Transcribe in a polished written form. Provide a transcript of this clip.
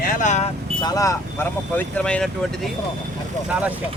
నేల చాలా పరమ పవిత్రమైనటువంటిది, చాలా.